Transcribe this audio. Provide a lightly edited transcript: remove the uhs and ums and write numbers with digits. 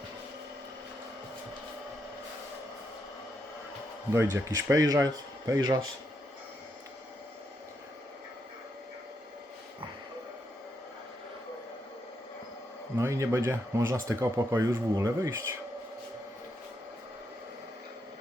Dojdzie jakiś pejzaż. No i nie będzie można z tego pokoju już w ogóle wyjść.